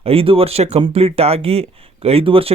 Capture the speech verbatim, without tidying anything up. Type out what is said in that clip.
ಐದು ವರ್ಷ ಕಂಪ್ಲೀಟ್ ಆಗಿ ಐದು ವರ್ಷ.